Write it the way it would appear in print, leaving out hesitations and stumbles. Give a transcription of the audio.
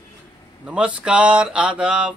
नमस्कार, आदाब।